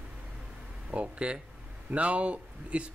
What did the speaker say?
Okay, now it's